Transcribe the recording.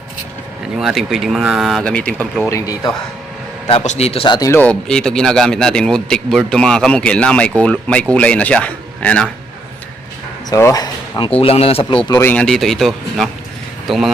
Yan yung ating pwedeng mga gamitin pang flooring dito. Tapos dito sa ating loob, ito ginagamit natin wood teak board to mga kamungkil na may kulay na siya. Ayan ah. So, ang kulang na lang sa flooringan dito ito, no? Itong mga